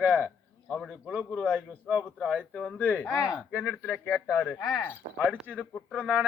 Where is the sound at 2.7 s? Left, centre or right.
Centre.